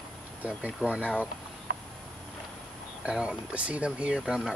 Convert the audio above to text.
that I've been growing out. I don't see them here, but I'm not